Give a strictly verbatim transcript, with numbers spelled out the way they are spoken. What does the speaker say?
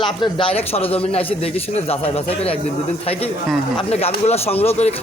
আপনি ডাইরেক্ট সরজমিনে এসে দেখে শুনে যাচাই বাছাই করে একদিন দুদিন থাকি আপনি গাভিগুলো সংগ্রহ করে।